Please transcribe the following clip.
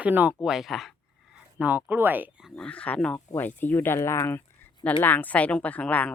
คือหน่อกล้วยค่ะ หน่อกล้วยนะคะหน่อกล้วยที่อยู่ด้านล่าง ด้านล่างใส่ลงไปข้างล่าง